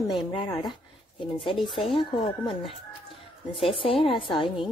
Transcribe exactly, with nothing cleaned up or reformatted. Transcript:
Mềm ra rồi đó, thì mình sẽ đi xé khô của mình nè. Mình sẽ xé ra sợi nhuyễn.